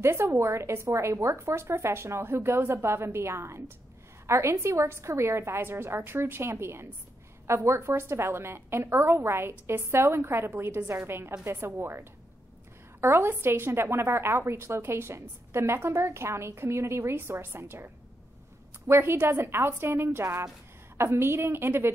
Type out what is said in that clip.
This award is for a workforce professional who goes above and beyond. Our NCWorks career advisors are true champions of workforce development, and Earl Wright is so incredibly deserving of this award. Earl is stationed at one of our outreach locations, the Mecklenburg County Community Resource Center, where he does an outstanding job of meeting individual